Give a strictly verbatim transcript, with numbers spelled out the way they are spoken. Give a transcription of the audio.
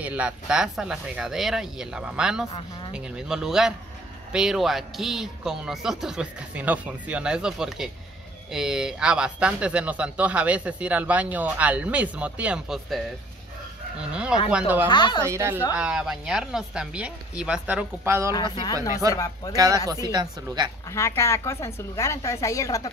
La taza, la regadera y el lavamanos. Ajá. En el mismo lugar. Pero aquí con nosotros pues casi no funciona eso porque eh, a bastante se nos antoja a veces ir al baño al mismo tiempo ustedes. Uh-huh. O cuando vamos a ir al, a bañarnos también y va a estar ocupado o algo así, pues mejor no se va a poder así. cada Cosita en su lugar. Ajá, cada cosa en su lugar. Entonces ahí el rato